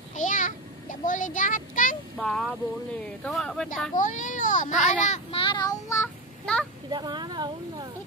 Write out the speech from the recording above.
Ayah, tidak boleh jahat kan? Bah, boleh. Tahu. Tidak boleh loh, marah, marah Allah. Toh? Tidak marah Allah.